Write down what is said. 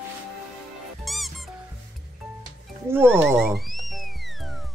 우와.